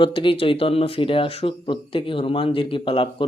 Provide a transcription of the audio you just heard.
প্রত্যেকেই চৈতন্য ফিরে আসুক, প্রত্যেকেই হনুমানজির কৃপা লাভ করুক।